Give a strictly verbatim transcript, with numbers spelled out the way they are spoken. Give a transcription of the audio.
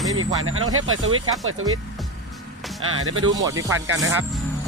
ไม่มีควันนะอ่ะน้องเทพเปิดสวิตช์ครับ เปิดสวิตช์ อ่าเดี๋ยวไปดูโหมดมีควันกันนะครับ